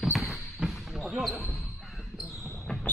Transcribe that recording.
好球！